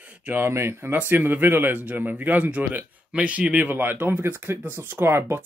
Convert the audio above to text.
Do you know what I mean? And that's the end of the video, ladies and gentlemen. If you guys enjoyed it, make sure you leave a like. Don't forget to click the subscribe button.